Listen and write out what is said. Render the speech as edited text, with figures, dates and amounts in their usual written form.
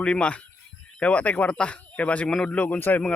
Problema. Kay wa tay kwarta. Kay basig manudlog unsay mga.